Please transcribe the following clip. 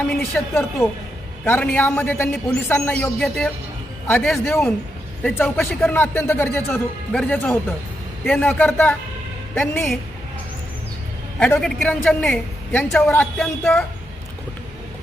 आम्ही निषेध करतो, कारण यामध्ये त्यांनी पोलिसांना योग्य ते आदेश देऊन ते चौकशी करणं अत्यंत गरजेचं होतं. ते न करता त्यांनी ॲडव्होकेट किरण चन्ने यांच्यावर अत्यंत